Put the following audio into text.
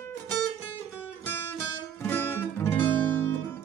(no speech)